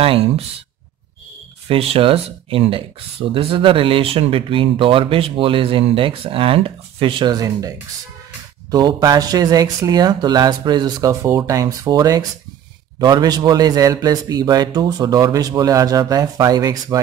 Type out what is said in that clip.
Times Fisher's index. So this is the relation between Dorbish-Bole's index and Fisher's index. तो Paasche's x लिया तो Laspeyres उसका 4 times 4x, Dorbish Bole's L plus P by 2, so Dorbish Bole आ जाता है 5x by